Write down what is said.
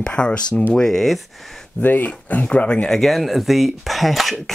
Comparison with the, grabbing it again, the Pesch